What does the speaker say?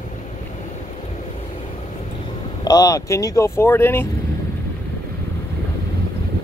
Can you go forward any?